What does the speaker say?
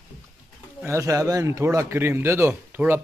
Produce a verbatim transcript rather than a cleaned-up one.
ऐसा है बहन, थोड़ा क्रीम दे दो, थोड़ा।